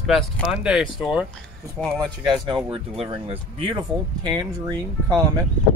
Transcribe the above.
Best Hyundai store. Just want to let you guys know we're delivering this beautiful Tangerine Comet.